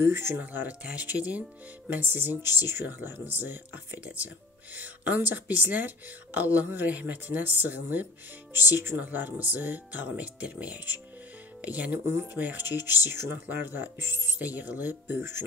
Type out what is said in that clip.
Böyük günahları tərk edin, mən sizin kiçik günahlarınızı aff edəcəm. Ancaq bizlər Allahın rəhmətinə sığınıb kiçik günahlarımızı davam etdirməyək. Yəni unutmayaq ki, kiçik günahlar da üst-üstə yığılıb böyük